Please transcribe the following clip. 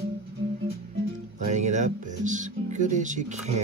Lining it up as good as you can.